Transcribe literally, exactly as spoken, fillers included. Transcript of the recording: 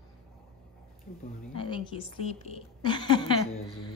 Hey, buddy. I think he's sleepy. Yes,